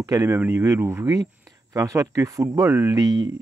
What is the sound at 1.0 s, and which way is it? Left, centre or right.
Speech, right.